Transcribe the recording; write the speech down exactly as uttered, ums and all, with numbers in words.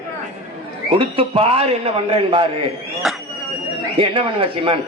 கொடுத்து பாரு, என்ன பண்றேன்னு பாரு. நீ என்ன பண்ணுவ சீமான்?